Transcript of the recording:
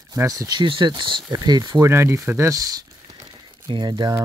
Massachusetts. I paid $4.90 for this. And